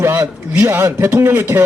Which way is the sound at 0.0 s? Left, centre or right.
Right.